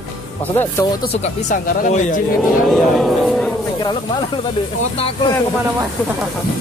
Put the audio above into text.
Maksudnya cowok tuh suka pisang karena kan nge-gym itu kan. Iya. Pikiran lu kemana lu tadi? Otak lu yang kemana-mana.